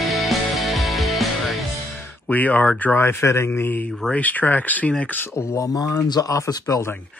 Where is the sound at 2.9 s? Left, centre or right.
Left.